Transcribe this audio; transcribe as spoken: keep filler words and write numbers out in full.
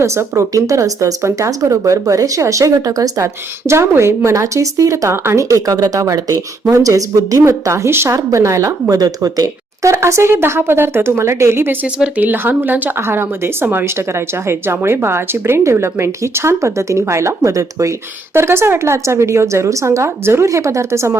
जसं प्रोटीन तर असतंच, पण त्याचबरोबर बरेचसे असे घटक असतात ज्यामुळे मनाची स्थिरता आणि एकाग्रता वाढते, म्हणजेच बुद्धिमत्ता ही शार्प बनायला मदत होते. तर असे हे दहा पदार्थ तुम्हाला डेली बेसिसवरती लहान मुलांच्या आहारामध्ये समाविष्ट करायचे आहेत, ज्यामुळे बाळाची ब्रेन डेव्हलपमेंट ही छान पद्धतीने व्हायला मदत होईल. तर कसा वाटला आजचा व्हिडिओ जरूर सांगा. जरूर हे पदार्थ समाविष्ट.